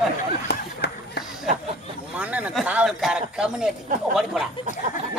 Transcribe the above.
மன்னன் காவல்கார கம்யூனிட்டி ஓடி போடா.